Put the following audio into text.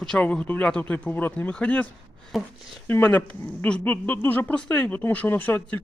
Почав виготовляти той поворотний механізм. Він в мене дуже, дуже, дуже простий, бо тому що воно все тільки.